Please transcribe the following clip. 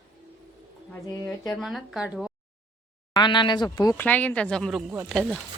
આજે અત્યારમાં નથી કાઢવો. આનાને જો ભૂખ લાગી ને તો જમરૂક ગોતે. તો.